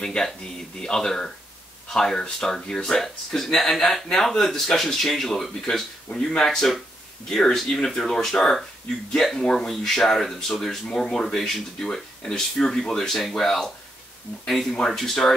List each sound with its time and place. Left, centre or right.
0.0 s speech: centre